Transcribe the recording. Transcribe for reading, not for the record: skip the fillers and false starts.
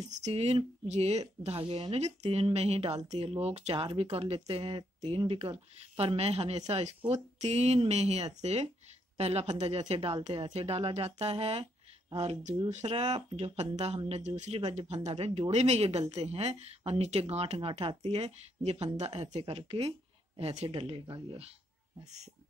तीन ये धागे हैं ना, जो तीन में ही डालती है, लोग चार भी कर लेते हैं, तीन भी कर, पर मैं हमेशा इसको तीन में ही ऐसे पहला फंदा जैसे डालते हैं ऐसे डाला जाता है। और दूसरा जो फंदा हमने दूसरी बार जो फंदा डाले जोड़े में ये डलते हैं और नीचे गांठ गांठ आती है, ये फंदा ऐसे करके ऐसे डलेगा, ये ऐसे।